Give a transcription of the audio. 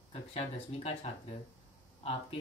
कक्षा 10वीं का छात्र, आपके।